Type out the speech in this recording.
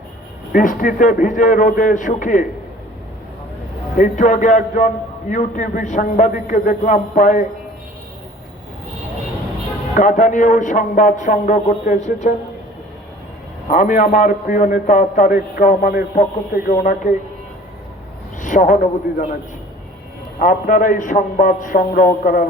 বৃষ্টিতে ভিজে রোদে শুকিয়ে, একটু আগে একজন ইউটিউব সাংবাদিককে দেখলাম পায়ে কাঁটা নিয়েও সংবাদ সংগ্রহ করতে এসেছেন। আমি আমার প্রিয় নেতা তারেক রহমানের পক্ষ থেকে ওনাকে সহানুভূতি জানাচ্ছি। আপনারা এই সংবাদ সংগ্রহ করার।